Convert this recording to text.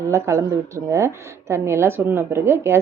நல்லா கலந்து விட்டுருங்க. தண்ணியெல்லாம் சுண்டின பிறகு கேஸ்.